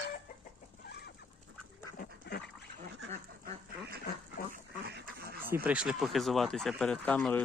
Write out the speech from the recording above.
Всі прийшли похизуватися перед камерою.